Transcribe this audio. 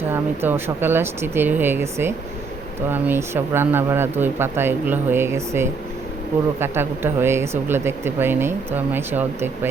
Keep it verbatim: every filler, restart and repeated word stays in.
আমি তো সকালে আসছি, দেরি হয়ে গেছে। তো আমি সব রান্না বাড়া, দই পাতা এগুলো হয়ে গেছে, পুরো কাটা কুটা হয়ে গেছে, ওগুলো দেখতে পাই নাই। তো আমি এসে অর্ধেক পাই।